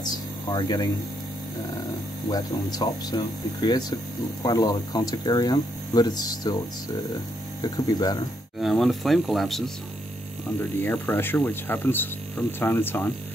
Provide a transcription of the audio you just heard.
Are getting wet on top, so it creates quite a lot of contact area, but it could be better. When the flame collapses under the air pressure, which happens from time to time,